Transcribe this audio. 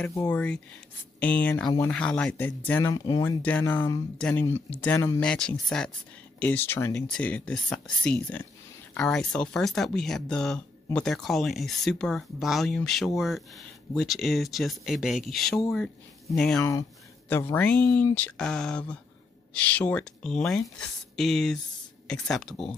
Category. And I want to highlight that denim on denim, denim matching sets is trending too this season. All right, so first up we have the what they're calling a super volume short, which is just a baggy short. Now, the range of short lengths is acceptable.